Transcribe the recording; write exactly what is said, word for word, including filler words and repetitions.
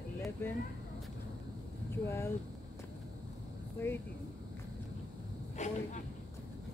Eleven, twelve, thirteen, fourteen.